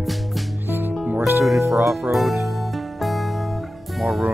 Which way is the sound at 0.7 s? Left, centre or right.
Right.